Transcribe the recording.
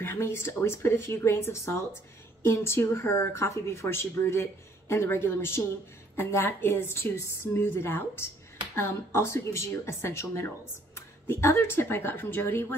Grandma used to always put a few grains of salt into her coffee before she brewed it in the regular machine, and that is to smooth it out. Also gives you essential minerals. The other tip I got from Jody was